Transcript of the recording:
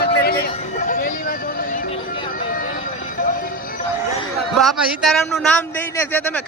બાપા સીતારામ નું નામ દઈને છે તમે.